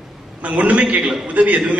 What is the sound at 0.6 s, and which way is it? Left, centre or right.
A man's voice, right.